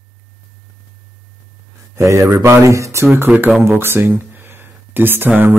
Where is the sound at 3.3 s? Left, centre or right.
Centre.